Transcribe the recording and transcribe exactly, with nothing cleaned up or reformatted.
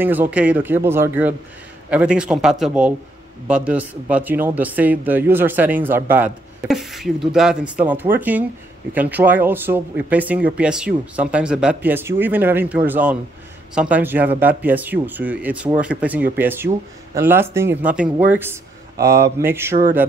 Is okay, the cables are good, everything is compatible, but this, but you know, the say the user settings are bad. If you do that and still not working, you can try also replacing your P S U. Sometimes a bad P S U, even if everything turns on, sometimes you have a bad P S U, so it's worth replacing your P S U. And last thing, if nothing works, uh, make sure that